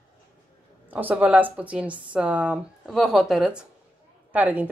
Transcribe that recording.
O să vă las puțin să vă hotărâți care dintre